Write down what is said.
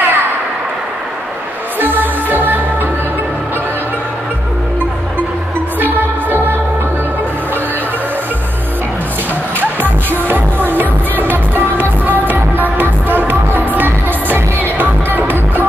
Снова, снова. Снова, снова. Почему люди так странно смотрят на нас с тобой? Знаешь, миллион, как.